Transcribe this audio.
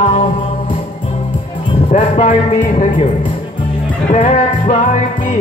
Stand by me, thank you. Stand by me.